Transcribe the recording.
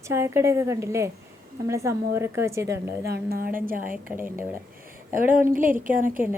ചായക്കടയൊക്കെ കണ്ടില്ലേ? നമ്മളെ സമോറൊക്കെ വെച്ചിട്ടുണ്ടോ? ഇതാണ് നാടൻ ചായക്കടയുണ്ട് ഇവിടെ. എവിടെ വേണമെങ്കിലും ഇരിക്കാനൊക്കെ ഉണ്ട്.